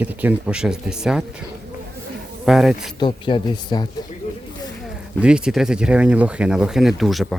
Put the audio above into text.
Такі по 60, перець 150, 230 гривень лохина. Лохини дуже багато.